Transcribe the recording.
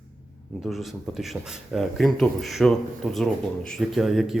Дуже симпатично. Крім того, що тут зроблено, які